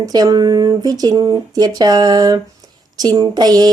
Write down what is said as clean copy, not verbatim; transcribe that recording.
विचिन्त्य च। चिन्तये।